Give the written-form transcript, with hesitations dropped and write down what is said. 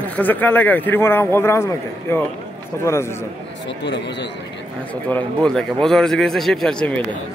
Qiziqqanlarga telefon raqam qoldiramizmi aka? Yo'q, sotib yuborasiz. Sotib yuboraman o'zi aka. Ha, sotib yuboramiz. Bo'ldi aka. Bozoringizni bersa, shep charchamanglar.